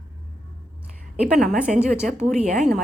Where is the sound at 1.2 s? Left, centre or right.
Centre.